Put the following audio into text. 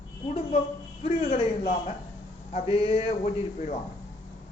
குடும்பம் பிரிவுகளை இல்லாமல் அப்படியே ஓட்டிட்டு போயிடுவாங்க.